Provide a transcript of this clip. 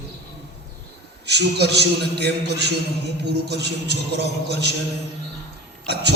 શું કરશું ને કેમ કરશું ને હું પૂરું કરશું ને છોકરો હું કરશે ને આ.